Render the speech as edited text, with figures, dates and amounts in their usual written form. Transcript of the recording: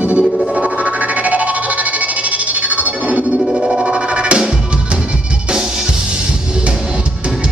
(no speech)